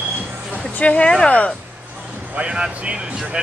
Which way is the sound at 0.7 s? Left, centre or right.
Left.